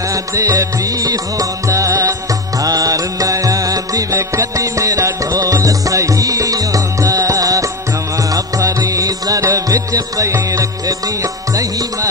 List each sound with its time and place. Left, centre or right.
0.1 s music: right